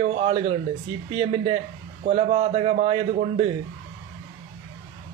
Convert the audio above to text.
ആളുകളുണ്ട്. CPM-ന്റെ കൊലപാതകമായതുകൊണ്ട്.